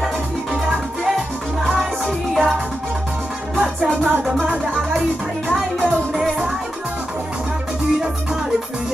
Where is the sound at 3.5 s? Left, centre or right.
Centre.